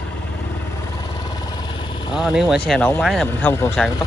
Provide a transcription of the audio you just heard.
Đó, nếu mà xe nổ máy là mình không còn xài công tắc.